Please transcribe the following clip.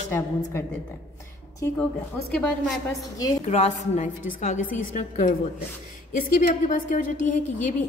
Stab wounds कर देता है। ठीक हो गया। उसके बाद हमारे पास ये ग्रास्प नाइफ जिसका आगे से इस तरह कर्व होता है, इसकी भी आपके पास क्या हो जाती है कि ये भी।